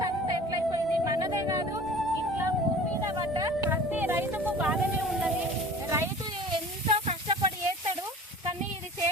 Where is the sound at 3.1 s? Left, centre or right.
Right.